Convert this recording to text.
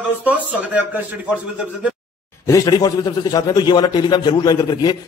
दोस्तों, स्वागत है आपका study for civil services में। यदि study for civil services के छात्र हैं तो ये वाला टेलीग्राम जरूर ज्वाइन करके रखिए।